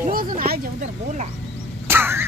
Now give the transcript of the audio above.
교수는 알지, 우리는 몰라.